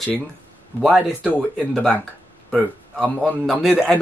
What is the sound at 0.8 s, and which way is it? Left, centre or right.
Speech, centre.